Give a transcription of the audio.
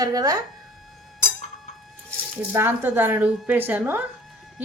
కదా, దాంతో దానిని ఉప్పేసాను.